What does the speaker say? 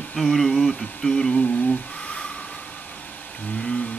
Turu, tuturu.